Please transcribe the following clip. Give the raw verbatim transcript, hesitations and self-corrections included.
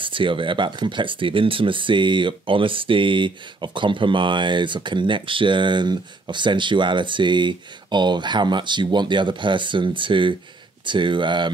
Of it, about the complexity of intimacy, of honesty, of compromise, of connection, of sensuality, of how much you want the other person to to um,